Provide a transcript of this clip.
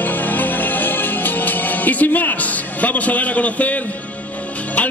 Y sin más, vamos a dar a conocer al